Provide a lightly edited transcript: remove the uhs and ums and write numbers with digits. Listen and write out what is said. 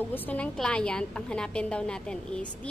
Gusto ng client, ang hanapin daw natin is